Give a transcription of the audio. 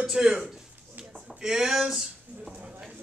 Amplitude is